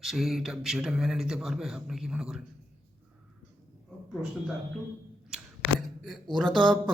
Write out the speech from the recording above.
সেইটা বিষয়টা মেনে নিতে পারবে, আপনি কি মনে করেন? প্রশ্নটা একটু। মানে ওরা তো।